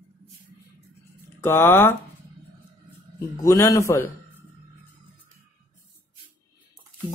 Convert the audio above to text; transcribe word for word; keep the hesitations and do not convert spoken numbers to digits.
का गुणनफल।